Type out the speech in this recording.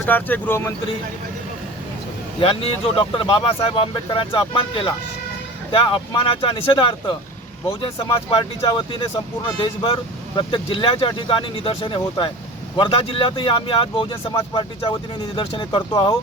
सरकारचे गृहमंत्री यांनी जो डॉक्टर बाबासाहेब आंबेडकरांचा अपमान केला, त्या अपमानाच्या निषेधार्थ बहुजन समाज पार्टीच्या वतीने संपूर्ण देशभर प्रत्येक जिल्ह्याच्या ठिकाणी निदर्शने होत आहे. वर्धा जिल्ह्यातही आम्ही आज बहुजन समाज पार्टीच्या वतीने निदर्शने करतो आहोत.